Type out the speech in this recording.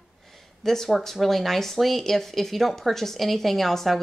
This works really nicely. If you don't purchase anything else, I would